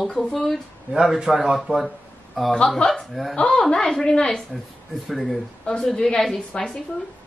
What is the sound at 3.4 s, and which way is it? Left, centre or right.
A woman's voice, centre.